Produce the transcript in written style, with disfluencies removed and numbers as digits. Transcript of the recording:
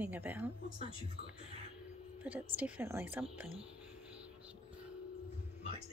About. What's that you've got there? But it's definitely something. Might.